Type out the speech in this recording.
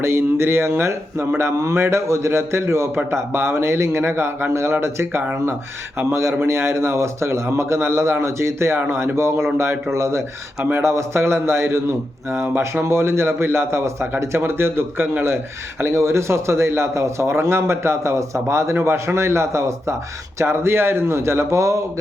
ഇന്ദ്രിയങ്ങൾ നമ്മുടെ അമ്മയുടെ ഉദരത്തിൽ രൂപപ്പെട്ട ഭാവനയിൽ ഇങ്ങനെ കണ്ണുകളടച്ച് കാണണം. അമ്മ ഗർഭിണിയായിരുന്ന അവസ്ഥകൾ, അമ്മക്ക് നല്ലതാണോ ചീത്തയാണോ അനുഭവങ്ങളുണ്ടായിട്ടുള്ളത്, അമ്മയുടെ അവസ്ഥകൾ എന്തായിരുന്നു, ഭക്ഷണം പോലും ചിലപ്പോൾ ഇല്ലാത്ത അവസ്ഥ, കടിച്ചമർത്തിയ ദുഃഖങ്ങൾ, അല്ലെങ്കിൽ ഒരു സ്വസ്ഥതയില്ലാത്ത അവസ്ഥ, ഉറങ്ങാൻ പറ്റാത്ത അവസ്ഥ, പാതിന് ഭക്ഷണം ഇല്ലാത്ത അവസ്ഥ, ഛർദിയായിരുന്നു, ചിലപ്പോൾ.